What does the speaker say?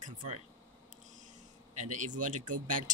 Confirm. And if you want to go back